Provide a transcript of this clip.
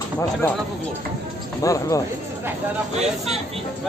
مرحبا مرحبا.